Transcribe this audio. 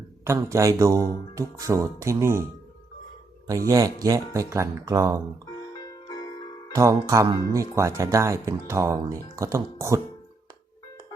ตั้งใจดูทุกสูตรที่นี่ ไปแยกแยะไปกลั่นกรอง ทองคำนี่กว่าจะได้เป็นทองนี่ก็ต้องขุด